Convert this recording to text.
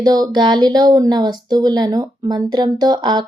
ఏదో గాలిలో ఉన్న వస్తువులను మంత్రంతో.